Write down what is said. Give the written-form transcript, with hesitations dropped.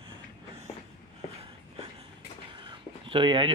So yeah, I